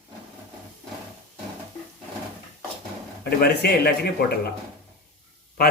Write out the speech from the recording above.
அப்படி வரிசையாக எல்லாத்தையுமே போட்டுடலாம்.